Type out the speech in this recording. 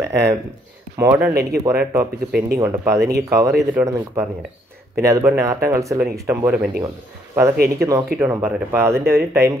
മോഡേണിൽ എനിക്ക് കുറേ topic pending ഉണ്ട്. അപ്പോൾ അതെനിക്ക് കവർ ചെയ്തിട്ട് വേണം നിങ്ങൾക്ക് പറഞ്ഞുതരാൻ. പിന്നെ അതുപോലെ തന്നെ ആർട്ട് ആൻഡ് കൾച്ചറിൽ എനിക്ക് ഇഷ്ടം പോലെ പെൻഡിങ് ഉണ്ട്. അപ്പോൾ അതൊക്കെ എനിക്ക് നോക്കിയിട്ട് വേണം പറഞ്ഞുതരാൻ. അപ്പോൾ അതിന്റെ ഒരു ടൈം.